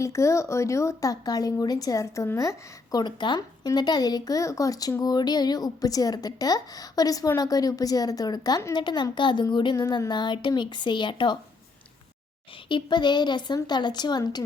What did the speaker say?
അതിലേക്ക് ഒരു തക്കാളിയും കൂടി ചേർത്തൊന്ന് കൊടുക്കാം. എന്നിട്ട് അതിലേക്ക് കുറച്ചും കൂടി ഒരു ഉപ്പ് ചേർത്തിട്ട് ഒരു സ്പൂണൊക്കെ ഒരു ഉപ്പ് ചേർത്ത് കൊടുക്കാം. എന്നിട്ട് നമുക്ക് അതും കൂടി ഒന്ന് നന്നായിട്ട് മിക്സ് ചെയ്യാം കേട്ടോ. ഇപ്പോൾ ദേ രസം തിളച്ച് വന്നിട്ടുണ്ട്.